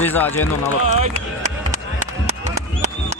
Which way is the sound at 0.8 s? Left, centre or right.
Centre.